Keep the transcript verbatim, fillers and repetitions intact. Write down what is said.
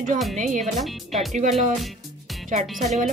जो हमने ये वाला टाटरी वाला और चाट मसाले वाला।